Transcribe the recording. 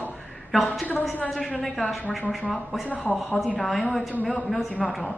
然后这个东西呢，就是那个什么什么什么，我现在好好紧张，因为就没有几秒钟。